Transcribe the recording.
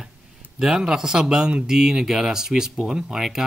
Dan raksasa bank di negara Swiss pun mereka